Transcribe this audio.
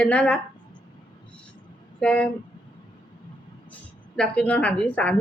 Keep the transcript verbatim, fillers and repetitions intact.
น่ารัก แก อยากกินอาหารอีสาน。